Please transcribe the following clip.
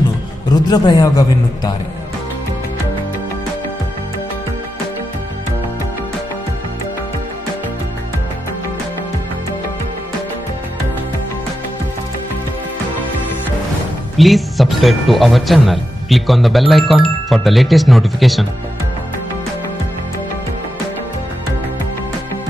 ರುದ್ರಪ್ರಯಾಗವೆನ್ನುತ್ತಾರೆ. Please subscribe to our channel. Click on the bell icon for the latest notification.